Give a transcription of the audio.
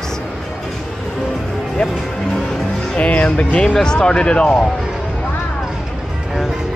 Yep. And the game that started it all. Yeah.